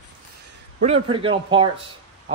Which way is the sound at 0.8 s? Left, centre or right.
Centre.